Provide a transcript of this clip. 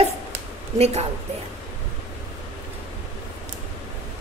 निकालते हैं।